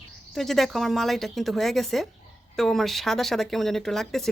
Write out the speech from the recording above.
তো এই যে দেখো আমার মালাইটা কিন্তু হয়ে গেছে। তো আমার সাদা সাদা কেমন যেন একটু লাগতেছিল।